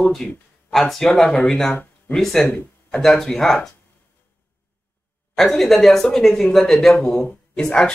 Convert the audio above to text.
Told you at Your Life Arena recently that we had. I told you that there are so many things that the devil is actually.